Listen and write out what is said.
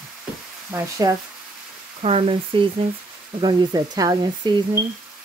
My Chef Carmen seasonings. We're going to use the Italian seasoning.